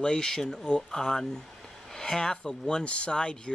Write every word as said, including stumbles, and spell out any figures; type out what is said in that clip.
On half of one side here.